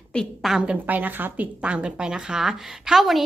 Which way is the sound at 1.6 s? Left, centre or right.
Right.